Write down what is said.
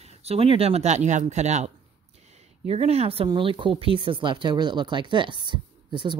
So when you're done with that and you have them cut out, you're going to have some really cool pieces left over that look like this. This is